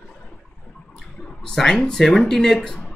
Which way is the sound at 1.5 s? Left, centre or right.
Centre.